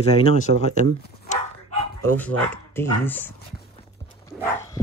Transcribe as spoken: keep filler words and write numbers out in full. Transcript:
Very nice, I like them. I also like these.